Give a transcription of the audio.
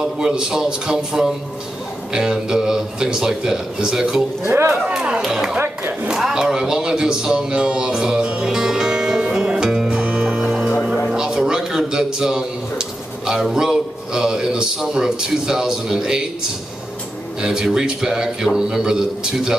Where the songs come from and things like that. Is that cool? Yeah. Heck yeah. All right, well, I'm going to do a song now off a record that I wrote in the summer of 2008. And if you reach back, you'll remember that